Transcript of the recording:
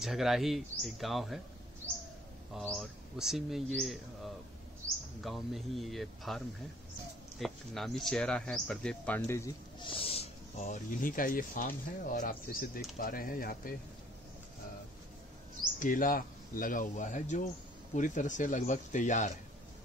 झगराही एक गांव है और उसी में ये गांव में ही ये फार्म है। एक नामी चेहरा है प्रदीप पांडे जी और इन्हीं का ये फार्म है। और आप जैसे देख पा रहे हैं यहाँ पे केला लगा हुआ है जो पूरी तरह से लगभग तैयार है।